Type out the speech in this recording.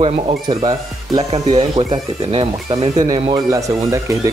Podemos observar la cantidad de encuestas que tenemos. También tenemos la segunda, que es de